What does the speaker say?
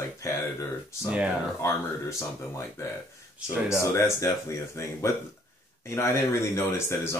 Like padded or something, or armored or something like that. So that's definitely a thing. But, you know, I didn't really notice that his